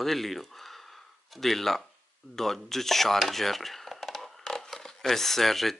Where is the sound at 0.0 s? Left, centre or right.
Centre.